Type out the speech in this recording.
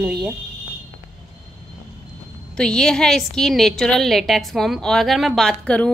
हुई है। तो ये है इसकी natural latex form. और अगर मैं बात करूं